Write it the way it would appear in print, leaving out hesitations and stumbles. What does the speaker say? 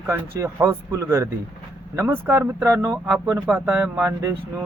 भाविकांची हाऊसफुल गर्दी. नमस्कार मित्रांनो, आपण पाहताय माणदेश न्यूज.